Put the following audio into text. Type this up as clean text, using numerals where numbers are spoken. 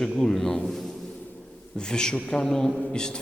Szczególną, wyszukaną i